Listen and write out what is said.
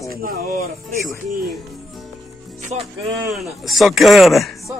Na hora, fresquinho. Só cana. Só cana. Só.